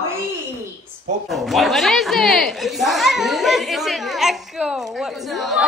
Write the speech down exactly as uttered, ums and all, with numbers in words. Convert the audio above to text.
Wait. What? What is it? It's an Echo. What?